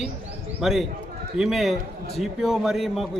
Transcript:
మరి ఈమె జీపీఓ మరి మాకు.